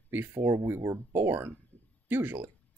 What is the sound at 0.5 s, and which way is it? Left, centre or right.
Speech, right.